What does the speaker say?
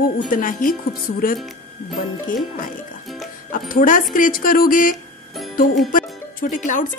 वो उतना ही खूबसूरत बन के आएगा। अब थोड़ा स्क्रैच करोगे तो ऊपर छोटे क्लाउड्स।